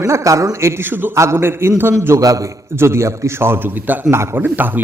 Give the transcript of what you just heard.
না, কারণ এটি শুধু আগুনের ইন্ধন যোগাবে। যদি আপনি সহযোগিতা না করেন তাহলে।